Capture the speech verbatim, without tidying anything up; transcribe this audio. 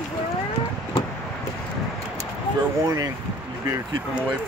Fair warning, you better keep him away.